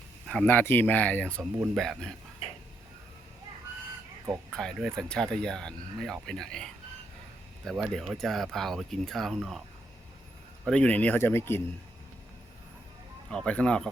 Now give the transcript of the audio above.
ทำหน้าที่แม่อย่างสมบูรณ์แบบนะฮะ กกไข่ด้วยสัญชาตญาณไม่ออกไปไหน แต่ว่าเดี๋ยวจะพาออกไปกินข้าวข้างนอก เพราะถ้าอยู่ในนี้เขาจะไม่กิน ออกไปข้างนอกเขา